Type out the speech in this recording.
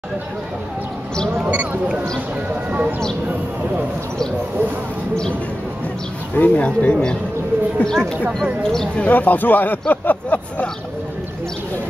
第一名，第一名，跑出来了。